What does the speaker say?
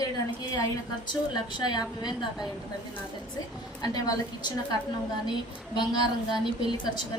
చేయడానికి అయిన ఖర్చు 1,50,000 దాకా అయి ఉంటుందండి నాకు తెలిసి. అంటే వాళ్ళకి ఇచ్చిన కట్నం కానీ, బంగారం కానీ, పెళ్లి ఖర్చు కానీ.